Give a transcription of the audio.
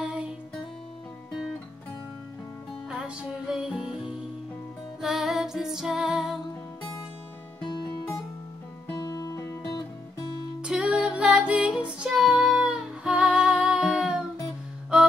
I surely loved this child. To have loved this child.